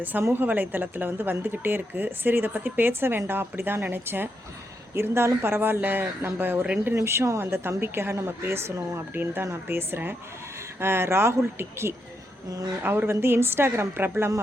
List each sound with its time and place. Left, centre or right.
0.2 s speech: right
0.4 s speech: right
4.9 s speech: right
6.9 s speech: right
9.1 s speech: right
12.8 s speech: right
14.0 s speech: right